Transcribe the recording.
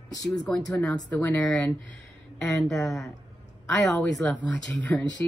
She was going to announce the winner, and I always love watching her, and she